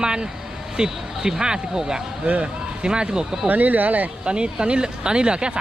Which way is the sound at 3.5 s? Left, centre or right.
Right.